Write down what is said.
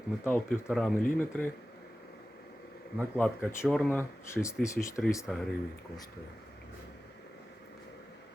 Метал 1,5 мм. Накладка чорна, 6300 гривень коштує.